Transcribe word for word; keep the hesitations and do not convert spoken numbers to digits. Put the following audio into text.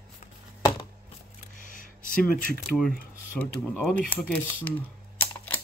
Simagic Tool sollte man auch nicht vergessen.